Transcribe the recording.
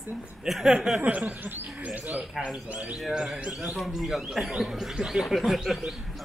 Yeah, it's not Kansai. Yeah, they're from Niigata.